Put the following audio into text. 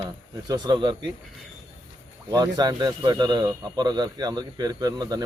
విశ్వేశ్వరరావు గారికి, ward sanitary inspector Apparao గారికి అందరికీ పేరు పేరున ధన్యవాదాలు.